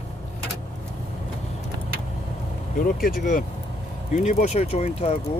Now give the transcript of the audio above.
이렇게 지금 universal joint하고.